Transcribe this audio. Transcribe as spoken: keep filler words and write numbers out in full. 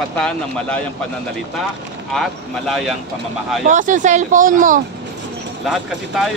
Karapatan ng malayang pananalita at malayang pamamahayag. Boss, yung cellphone mo. Lahat kasi tayo.